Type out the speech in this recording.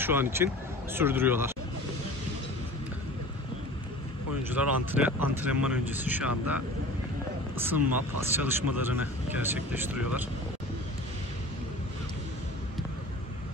Şu an için sürdürüyorlar. Oyuncular antrenman öncesi şu anda ısınma, pas çalışmalarını gerçekleştiriyorlar.